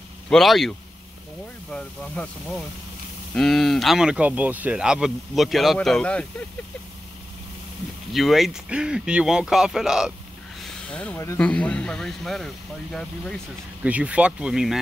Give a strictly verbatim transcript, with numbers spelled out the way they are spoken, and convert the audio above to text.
What are you? Don't worry about it, but I'm not Samoan. Mm, I'm gonna call bullshit. I would look it up Why would I though. lie? You ain't. You won't cough it up. And why does, why does my race matter? Why you gotta be racist? Cause you fucked with me, man.